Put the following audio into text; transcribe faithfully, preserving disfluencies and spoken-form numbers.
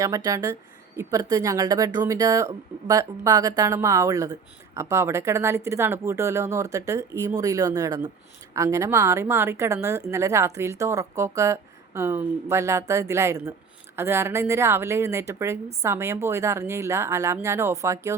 പറ്റാണ്ട് ഇപ്പുറത്ത് ഞങ്ങളുടെ ബെഡ്റൂമിന്റെ ഭാഗത്താണ് മാവുള്ളത്. അപ്പോൾ അവിടെ കിടന്നാൽ ഇത്തിരി തണുപ്പ് കിട്ടുമല്ലോ എന്ന് ഓർത്തിട്ട് ഈ മുറിയിൽ വന്ന് കിടന്നു. അങ്ങനെ മാറി മാറി കിടന്ന് ഇന്നലെ രാത്രിയിലത്തെ ഉറക്കമൊക്കെ വല്ലാത്ത ഇതിലായിരുന്നു. അത് കാരണം ഇന്ന് രാവിലെ എഴുന്നേറ്റപ്പോഴേക്കും സമയം പോയത് അറിഞ്ഞില്ല. അലാം ഞാൻ ഓഫാക്കിയോ.